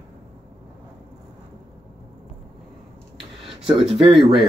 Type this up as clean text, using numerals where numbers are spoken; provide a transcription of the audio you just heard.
So it's very rare.